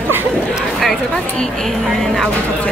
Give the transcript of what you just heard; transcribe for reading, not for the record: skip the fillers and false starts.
Alright, so we're about to eat and I will talk to you.